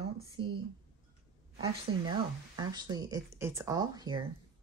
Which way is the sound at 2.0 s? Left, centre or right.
Centre.